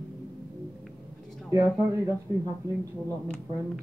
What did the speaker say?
I just don't like it. Yeah, apparently that's been happening to a lot of my friends.